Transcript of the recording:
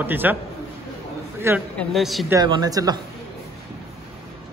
कति छ? यसले सिद्ध्यायो भने चाहिँ ल।